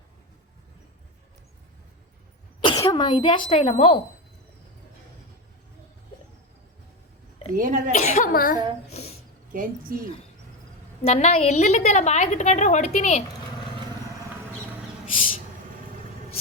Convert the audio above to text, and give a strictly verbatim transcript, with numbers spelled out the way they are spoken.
ಅಮ್ಮ, ಇದೇ ಅಷ್ಟ ಇಲ್ಲಮ್ಮೋ. ಏನದ? ಅಮ್ಮ. ಕೆಂಚಿ. ನನ್ನ ಎಲ್ಲೆಲ್ಲಿದ್ದೆಲ್ಲ ಬಾಯಿಗೆ ಇಟ್ಕೊಂಡ್ರೆ ಹೊಡಿತೀನಿ.